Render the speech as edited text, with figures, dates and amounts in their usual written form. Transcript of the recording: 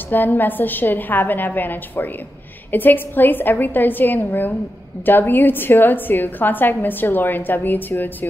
Then MESA should have an advantage for you. It takes place every Thursday in the room W202. Contact Mr. Lauren W202